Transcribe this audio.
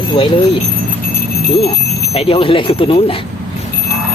สวยเลย นี่สายเดียวกันเลยกับตัวนู้นนะ